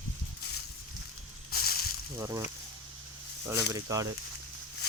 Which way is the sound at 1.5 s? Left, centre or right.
Left.